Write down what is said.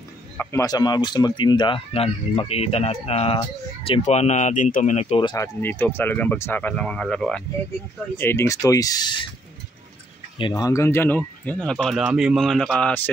Akma sa mga gusto magtinda. Nan, makikita natin na tiyempuhan natin to, may nagturo sa atin dito. Talagang bagsakan ng mga laruan. Eding Toys. Eding's Toys. Yan, oh, hanggang dyan oh. Yan, napakadami yung mga nakaset.